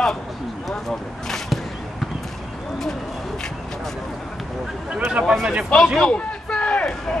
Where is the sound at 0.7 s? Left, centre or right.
Centre.